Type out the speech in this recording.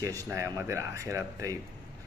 শেষ নাই, আমাদের আখেরাতটাই।